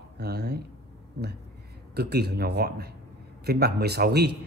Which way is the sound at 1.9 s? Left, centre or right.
Right.